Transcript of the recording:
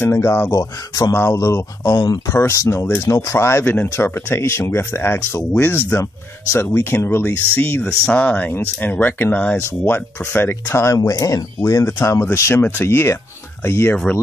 Synagogue or from our little own personal. There's no private interpretation. We have to ask for wisdom so that we can really see the signs and recognize what prophetic time we're in. We're in the time of the Shemittah year, a year of